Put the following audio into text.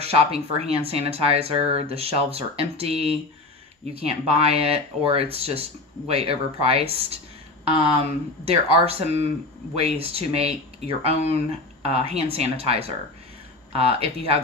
Shopping for hand sanitizer, the shelves are empty, you can't buy it, or it's just way overpriced. There are some ways to make your own hand sanitizer. If you have